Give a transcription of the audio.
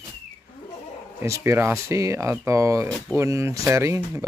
inspirasi ataupun sharing.